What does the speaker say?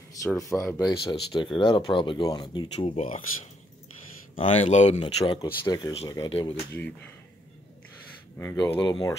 Certified Basshead sticker. That'll probably go on a new toolbox. I ain't loading a truck with stickers like I did with the Jeep. I'm gonna go a little more